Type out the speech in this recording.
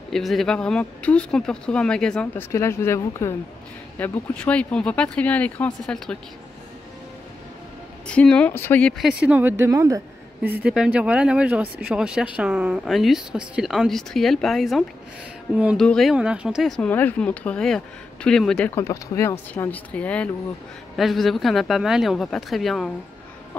Et vous allez voir vraiment tout ce qu'on peut retrouver en magasin, parce que là je vous avoue qu'il y a beaucoup de choix et on voit pas très bien à l'écran, c'est ça le truc. Sinon, soyez précis dans votre demande. N'hésitez pas à me dire, voilà Nawel, je recherche un lustre style industriel par exemple, ou en doré ou en argenté. À ce moment-là, je vous montrerai tous les modèles qu'on peut retrouver en style industriel. Ou là, je vous avoue qu'il y en a pas mal et on voit pas très bien.